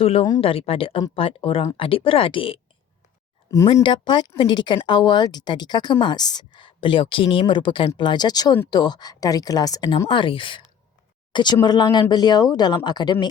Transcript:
Sulung daripada empat orang adik-beradik. Mendapat pendidikan awal di Tadika Kemas, beliau kini merupakan pelajar contoh dari kelas 6 Arif. Kecemerlangan beliau dalam akademik.